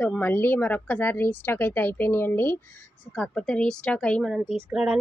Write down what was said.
So మళ్ళీ మరొక్కసారి restock అయితే అయిపోయినాయండి. సో కాకపోతే రీస్టాక్ అయ్యి మనం తీసుకురావడానికి.